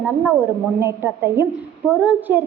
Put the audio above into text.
நல்ல ஒரு முன்னேற்றத்தையும் பொருள்.